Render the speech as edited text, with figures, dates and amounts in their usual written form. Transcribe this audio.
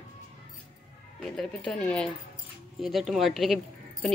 इधर भी धनिया है, इधर टमाटर के।